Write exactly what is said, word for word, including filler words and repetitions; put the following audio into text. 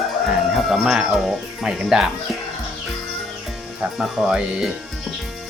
อ่าเขาก็มาเอาไม้กันดาม นะครับมาคอย